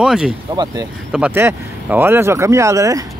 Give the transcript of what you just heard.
Onde? Taubaté. Taubaté? Olha só, caminhada, né?